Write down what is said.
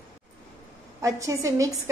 अच्छे से मिक्स।